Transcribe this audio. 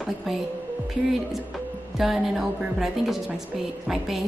Like my period is done and over, but I think it's just my face.